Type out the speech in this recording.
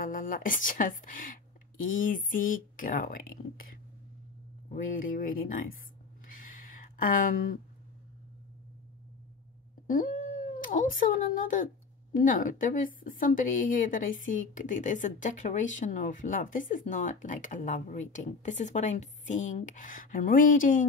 la la. It's just easy going. Really, really nice. Also on another note, there is somebody here that I see, there's a declaration of love. This is not like a love reading. This is what I'm seeing. I'm reading.